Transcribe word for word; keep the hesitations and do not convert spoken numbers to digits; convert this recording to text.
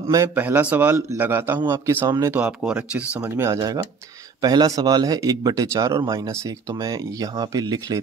मैं पहला सवाल लगाता हूं आपके सामने तो आपको और अच्छे से समझ में आ जाएगा। पहला सवाल है एक बटे चार और माइनस एक, तो मैं यहाँ पे लिख लेता।